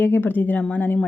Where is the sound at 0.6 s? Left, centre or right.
Left.